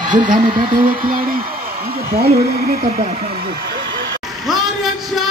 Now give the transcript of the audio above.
दुर्गा में बैठे हुए खिलाड़ी, उनके बॉल हो जाएगी ना तब बैठना।